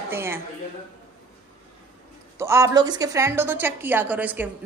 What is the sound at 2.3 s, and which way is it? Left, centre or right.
A woman's voice, centre.